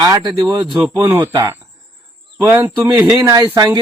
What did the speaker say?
8 दिवस झोपून होता, पण तुम्ही हे नाही सांगितलं.